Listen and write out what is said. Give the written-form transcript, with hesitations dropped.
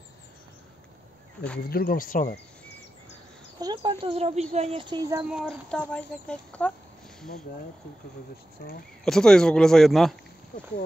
Jakby w drugą stronę. Może pan to zrobić, bo ja nie chcę jej zamordować tak lekko? Mogę, tylko że wiesz co? A co to jest w ogóle za jedna? To.